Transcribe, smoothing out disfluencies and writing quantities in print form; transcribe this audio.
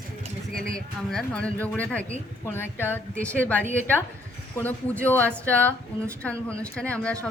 Basically আমরা নরেন্দ্রপুরে থাকি, কোনো একটা দেশের বাড়ি এটা, কোনো পুজো আশ্রা অনুষ্ঠানে আমরা সব।